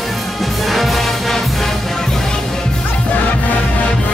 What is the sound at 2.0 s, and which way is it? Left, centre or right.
Music, centre.